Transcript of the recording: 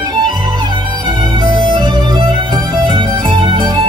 (no speech)